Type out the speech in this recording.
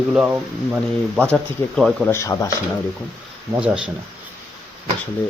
এগুলো মানে বাজার থেকে ক্রয় করার স্বাদ আসে না, এরকম মজা আসে না আসলে।